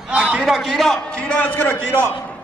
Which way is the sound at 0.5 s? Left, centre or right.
Centre.